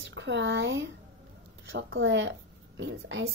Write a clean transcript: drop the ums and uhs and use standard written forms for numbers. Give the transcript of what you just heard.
Cry. Chocolate means ice.